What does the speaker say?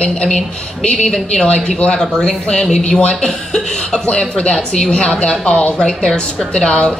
And I mean, maybe even, you know, like people have a birthing plan. Maybe you want a plan for that. So you have that all right there scripted out.